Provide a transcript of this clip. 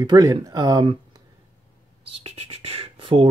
Brilliant. For